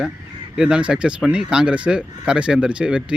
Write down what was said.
இருந்தாலும் சக்ஸஸ் பண்ணி காங்கிரஸ் கரை சேர்ந்துருச்சு. வெற்றி.